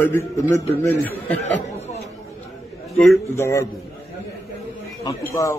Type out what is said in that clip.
Pembeni pembeni tozalaka. En tout cas.